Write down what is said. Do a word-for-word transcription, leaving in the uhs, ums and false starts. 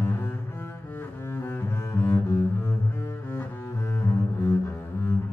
(no speech)